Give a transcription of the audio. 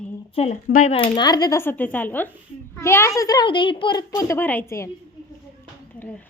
चला bye bye, अर्ध्या तासात ते चालू. हां, हे असंच राहू दे, हे परत पोतं भरायचं या. तर.